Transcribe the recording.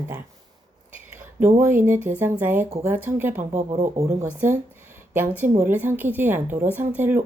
한다. 노어인의 대상자의 구강 청결 방법으로 옳은 것은 양치물을 삼키지 않도록 상체를